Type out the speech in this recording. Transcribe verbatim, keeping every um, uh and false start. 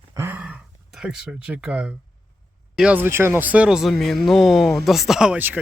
Так що чекаю. Я, звичайно, все розумію, но доставочка.